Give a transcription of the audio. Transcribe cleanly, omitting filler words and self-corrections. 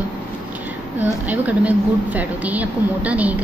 Avocado में good fat होती है, ये आपको मोटा नहीं।